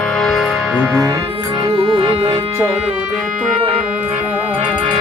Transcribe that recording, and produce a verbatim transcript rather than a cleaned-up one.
ওগো চরণে তোমার।